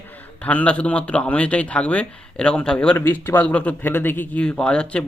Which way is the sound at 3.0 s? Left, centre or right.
Left.